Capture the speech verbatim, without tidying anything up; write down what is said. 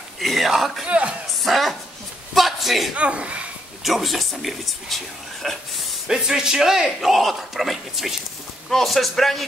Jak se patří. Dobře jsem je vycvičil. Vycvičili? Jo, tak promiň, vycvičil. No, se zbraní.